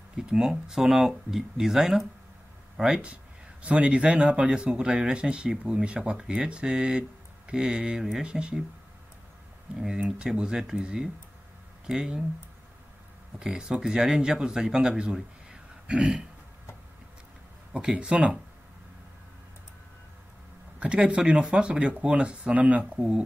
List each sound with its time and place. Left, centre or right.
0.1 s speech: centre
9.8 s speech: centre
13.4 s speech: centre
17.7 s speech: centre
20.8 s speech: centre